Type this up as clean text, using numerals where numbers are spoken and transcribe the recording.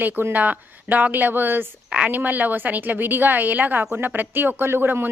లేకుండా dog lovers, animal lovers అని ఇట్లా విడిగా ఎలా కాకుండా ప్రతి ఒక్కళ్ళు కూడా.